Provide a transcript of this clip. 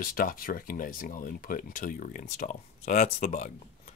Just stops recognizing all input until you reinstall. So that's the bug.